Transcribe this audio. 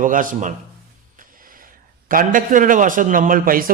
അവകാശമാണ്. കണ്ടക്ടറുടെ വശം നമ്മൾ പൈസ.